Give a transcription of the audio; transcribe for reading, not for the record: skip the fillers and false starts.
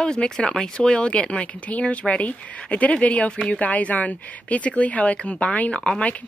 I was mixing up my soil, getting my containers ready. I did a video for you guys on basically how I combine all my